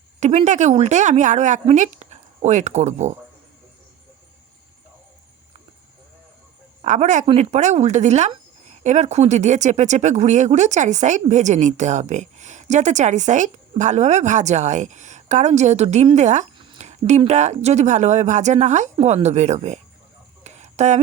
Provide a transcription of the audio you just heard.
টিফিনটাকে উল্টে আমি আরও 1 মিনিট ওয়েট করব। আবার 1 মিনিট পরে উল্টে দিলাম। এবার খুন্তি দিয়ে চেপে চেপে ঘুরিয়ে ঘুরিয়ে চারি সাইড ভেজে নিতে হবে, যাতে চারি সাইড ভালোভাবে ভাজা হয়। কারণ যেহেতু ডিম দেয়া, ডিমটা যদি ভালোভাবে ভাজা না হয় গন্ধ বেরোবে। তাই আমি